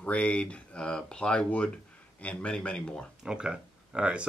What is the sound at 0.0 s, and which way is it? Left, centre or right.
Speech, left.